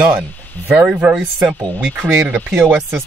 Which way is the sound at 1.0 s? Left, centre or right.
Right.